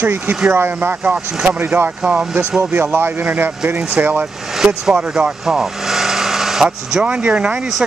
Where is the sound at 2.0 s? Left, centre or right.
Right.